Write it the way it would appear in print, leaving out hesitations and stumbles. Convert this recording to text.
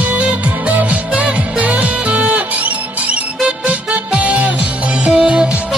(no speech)